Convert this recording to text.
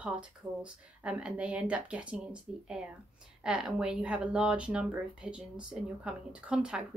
Particles, and they end up getting into the air. And where you have a large number of pigeons and you're coming into contact